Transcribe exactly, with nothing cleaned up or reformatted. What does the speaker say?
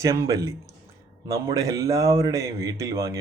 ചെമ്പല്ലി നമ്മുടെ എല്ലാവരുടെയും വീട്ടിൽ വാങ്ങി.